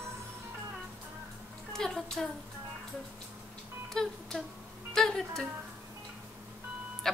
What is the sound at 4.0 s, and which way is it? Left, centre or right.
Speech, centre.